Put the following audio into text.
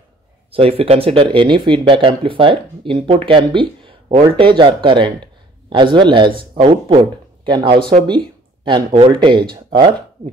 So if you consider any feedback amplifier, input can be voltage or current, as well as output can also be an voltage or